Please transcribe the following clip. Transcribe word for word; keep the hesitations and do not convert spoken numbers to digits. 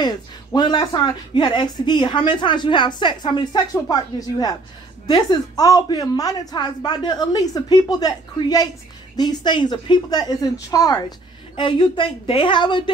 When the last time you had S T D? How many times you have sex? How many sexual partners you have? This is all being monetized by the elites, the people that creates these things, the people that is in charge. And you think they have a